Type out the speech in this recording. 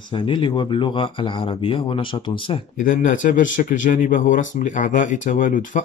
الثاني اللي هو باللغة العربية، هو نشاط سهل. إذا نعتبر الشكل جانبه رسم لأعضاء توالد.